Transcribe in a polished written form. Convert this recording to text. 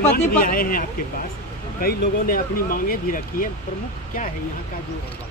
भी आए हैं आपके पास, कई लोगों ने अपनी मांगे भी रखी है, प्रमुख क्या है यहाँ का जो?